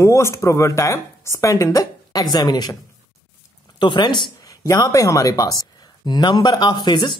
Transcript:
Most probable time spent in the examination. तो friends यहां पे हमारे पास number of phases.